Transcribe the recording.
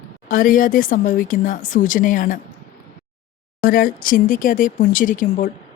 അറിയാതെ സംഭവിക്കുന്ന സൂചനയാണ്. ഒരാൾ ചിന്തിക്കാതെ പുഞ്ചിരിക്കുമ്പോൾ.